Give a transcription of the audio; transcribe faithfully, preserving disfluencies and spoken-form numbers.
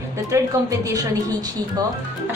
The third competition ni Hachiko.